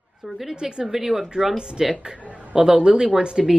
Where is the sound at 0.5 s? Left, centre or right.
Right.